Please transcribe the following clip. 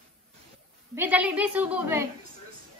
Be, dali, be, subo, be.